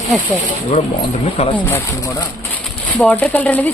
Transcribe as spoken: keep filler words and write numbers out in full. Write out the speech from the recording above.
Yes sir. ఇది కూడా బాగుంటుంది కలర్స్ మ్యాచింగ్ కూడా. బార్డర్ కలర్ అనేది.